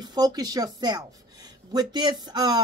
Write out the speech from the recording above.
Focus yourself with this.